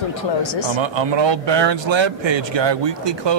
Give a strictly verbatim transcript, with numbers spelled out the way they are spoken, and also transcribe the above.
Closes. I'm, a, I'm an old Barron's Lab page guy. Weekly close.